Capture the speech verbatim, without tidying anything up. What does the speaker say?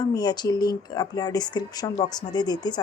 मी याची लिंक आपल्या डिस्क्रिप्शन बॉक्समध्ये देतेच.